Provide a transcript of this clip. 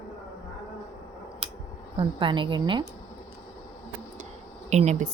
ಒಂದು ಪ್ಯಾನಿಗೆ ಎಣ್ಣೆ ಬಿಸಿ.